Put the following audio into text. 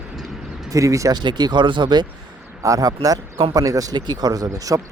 Free visa আসলে কী খরচ হবে আর আপনার কোম্পানিতে আসলে কী খরচ হবে, সব।